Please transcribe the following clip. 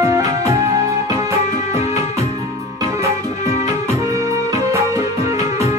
(no speech)